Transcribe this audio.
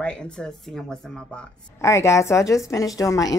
Right into seeing what's in my box. All right, guys, so I just finished doing my